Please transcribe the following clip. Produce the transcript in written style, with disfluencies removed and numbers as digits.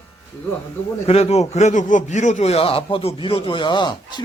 이거 한꺼번에 그래도 그거 밀어줘야, 아파도 밀어줘야.